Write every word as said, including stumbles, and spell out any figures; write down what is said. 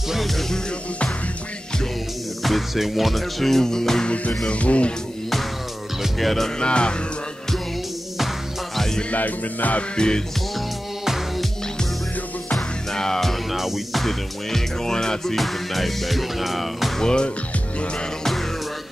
That bitch ain't wanna choose when we was in the hoop. Look at her now. How you like me now, bitch? Nah, nah, we chillin'. We ain't going out to eat tonight, baby. Nah, what? Nah.